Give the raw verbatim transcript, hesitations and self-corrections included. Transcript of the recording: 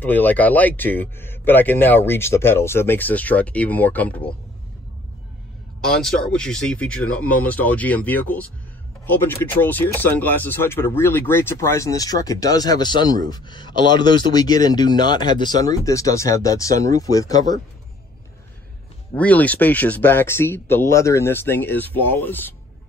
Like I like to, but I can now reach the pedal, so it makes this truck even more comfortable. OnStar, which you see featured in almost all G M vehicles. Whole bunch of controls here, sunglasses hutch, but a really great surprise in this truck, it does have a sunroof. A lot of those that we get in do not have the sunroof. This does have that sunroof with cover. Really spacious back seat. The leather in this thing is flawless.